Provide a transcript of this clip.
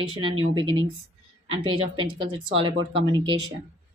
And new beginnings. And Page of Pentacles, it's all about communication.